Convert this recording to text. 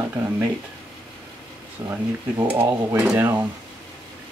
Not going to mate. So I need to go all the way down.